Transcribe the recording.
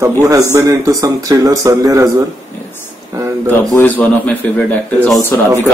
Tabu has been into some thrillers earlier as well. Yes. And Tabu is one of my favorite actors. Yes, also Radhika.